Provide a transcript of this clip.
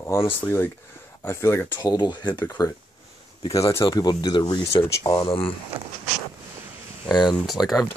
Honestly, like, I feel like a total hypocrite because I tell people to do the research on them. And, like, I've